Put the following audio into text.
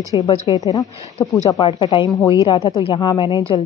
6 बज गए थे ना, तो पूजा पाठ का टाइम हो ही रहा था। तो यहाँ मैंने जल्दी।